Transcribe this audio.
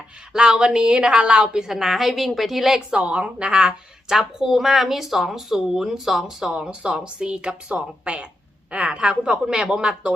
เราวันนี้นะคะ เราปริศนาให้วิ่งไปที่เลข 2 นะคะ จับคู่มามี 20 22 24 กับ 28 ถ้าคุณพ่อคุณแม่บ่มักโต